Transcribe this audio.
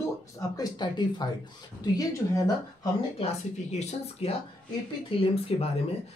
आपका स्ट्रेटिफाइड। तो ये जो है ना हमने क्लासिफिकेशंस किया एपिथेलियम्स के बारे में।